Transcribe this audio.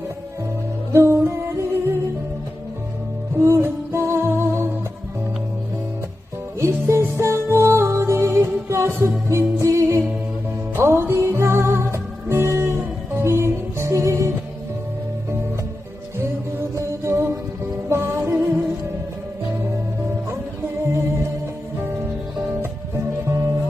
노래를 부른다. 이 세상 어디가 숲인지 어디가 늪인지 그 누구도 말을 안 해.